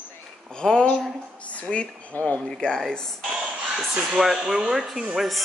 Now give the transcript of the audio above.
Home sweet home, you guys. This is what we're working with.